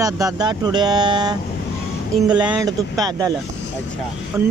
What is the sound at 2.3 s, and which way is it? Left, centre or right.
Speech, centre.